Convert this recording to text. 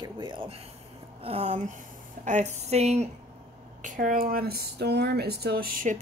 It will. I think Carolina Storm is still shipping.